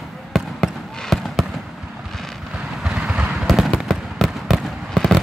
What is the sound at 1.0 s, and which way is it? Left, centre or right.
Basketball bounce, centre.